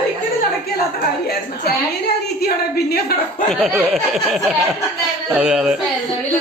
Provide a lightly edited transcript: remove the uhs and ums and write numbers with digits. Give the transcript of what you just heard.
ഒരിക്കലും നടക്കില്ലാത്ത കാര്യമായിരുന്നു. അനിയനും അനിയത്തിയാണെ പിന്നെ നടക്കും. അതെ.